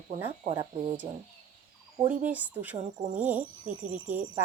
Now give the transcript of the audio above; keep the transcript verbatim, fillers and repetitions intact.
করা প্রয়োজন। পরিবেশ দূষণ কমিয়ে পৃথিবীকে।